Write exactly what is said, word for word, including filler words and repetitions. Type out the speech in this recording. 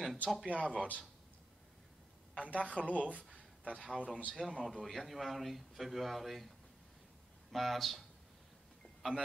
Een topjaar wordt. En dat geloof, dat houdt ons helemaal door januari, februari, maart. En